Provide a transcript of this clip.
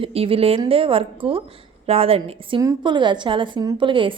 ఇవి లేనిదే వర్క్ రాదండి. సింపుల్గా, చాలా సింపుల్గా.